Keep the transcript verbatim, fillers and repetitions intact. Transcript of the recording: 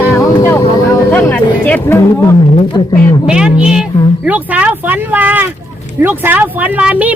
ของเจ้าของเราทั้งอันเจ็ดหนึ่งหก หมายเลขประจำหลัก แม่นอีลูกสาวฝันว่า ลูกสาวฝันว่ามี